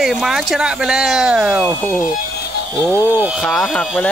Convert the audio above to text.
หมาชนะไปแล้ว โอ้ ขาหักไปแล้ว